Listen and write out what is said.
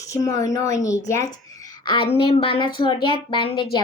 Kim oyunu oynayacağız. Annem bana soracak, ben de cevap.